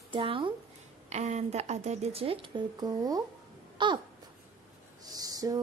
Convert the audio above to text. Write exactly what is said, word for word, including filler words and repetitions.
down and the other digit will go up. So